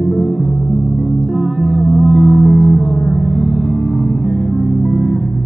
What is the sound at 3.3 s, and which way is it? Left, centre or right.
Gong, centre.